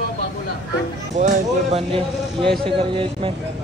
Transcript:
वो बन रही है ये ऐसे करके इसमें।